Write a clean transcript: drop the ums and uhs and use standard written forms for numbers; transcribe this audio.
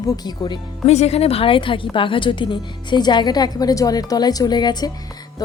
কী করে। আমি যেখানে ভাড়ায় থাকি বাঘাযতীনে, সেই জায়গাটা একেবারে জলের তলায় চলে গেছে। তো।